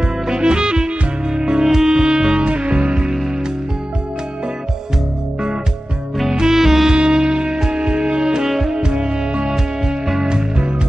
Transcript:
(no speech)